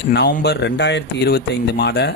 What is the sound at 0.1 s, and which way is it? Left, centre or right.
Speech, left.